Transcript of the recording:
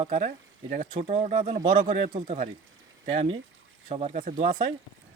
আকারে এটাকে ছোটোটা যেন বড় করে তুলতে পারি, তাই আমি সবার কাছে দোয়া চাই।